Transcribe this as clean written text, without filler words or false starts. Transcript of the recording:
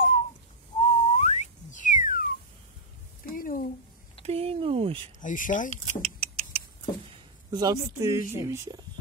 Pinu. Pinuś. Are you shy? Zawstydził się.